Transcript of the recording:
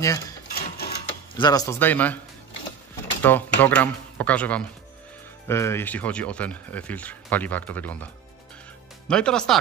Nie. Zaraz to zdejmę, to dogram, pokażę Wam, jeśli chodzi o ten filtr paliwa, jak to wygląda. No i teraz tak.